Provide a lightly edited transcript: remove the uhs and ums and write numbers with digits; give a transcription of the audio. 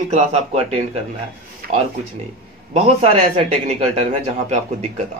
Class आपको attend करना है और कुछ नहीं। बहुत सारे ऐसे टेक्निकल टर्म है जहां पे आपको दिक्कत।